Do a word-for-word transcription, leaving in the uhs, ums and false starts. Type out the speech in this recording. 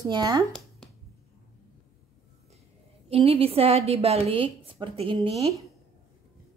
Ini bisa dibalik seperti ini.